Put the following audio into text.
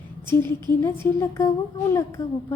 చిలికిన చిలకవు ఉలకవు.